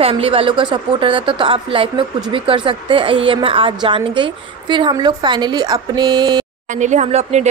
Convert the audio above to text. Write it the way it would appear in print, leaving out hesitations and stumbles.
Family वालों का support रहता था तो आप लाइफ में कुछ भी कर सकते हैं, ये मैं आज जान गई। फिर हम लोग फाइनली हम लोग अपने।